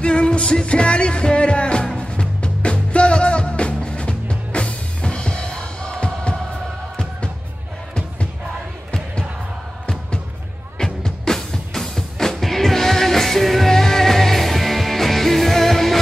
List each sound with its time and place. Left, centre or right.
0.0 s music: left
10.8 s music: centre